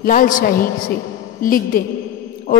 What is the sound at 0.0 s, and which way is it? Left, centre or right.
A man's voice, left.